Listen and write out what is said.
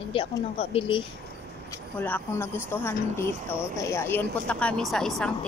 Hindi ako nakabili. Wala akong nagustuhan dito. Kaya yun, punta kami sa isang